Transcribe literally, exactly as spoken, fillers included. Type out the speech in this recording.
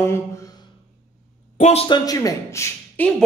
constantemente. Embora